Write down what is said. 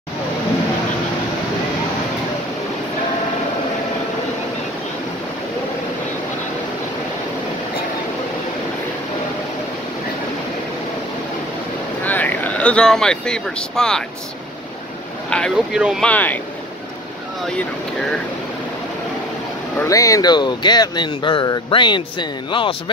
Those are all my favorite spots. I hope you don't mind. Oh, you don't care. Orlando, Gatlinburg, Branson, Las Vegas.